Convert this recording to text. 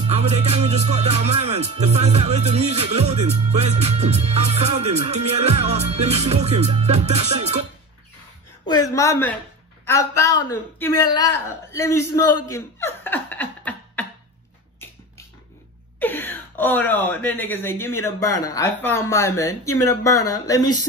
I'm with the gang, we just got down my man. The fans that with the music loading. Where's I found him. Give me a lighter, let me smoke him. That shit got. Where's my man? I found him. Give me a lighter. Let me smoke him. Hold on. That nigga said, give me the burner. I found my man. Give me the burner. Let me